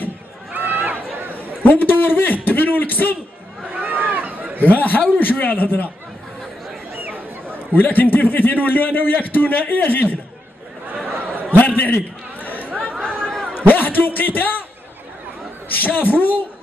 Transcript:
ومدور به التبن والكسب. حاولوا شوية على الهضرة، ولا كنتي بغيتي نولوا أنا وياك ثنائي اجي لهنا، الله يرضي عليك. واحد الوقيته شافوا.